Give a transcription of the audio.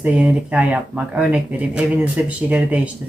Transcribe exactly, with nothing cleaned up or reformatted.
Yenilikler yapmak. Örnek vereyim, evinizde bir şeyleri değiştirmek.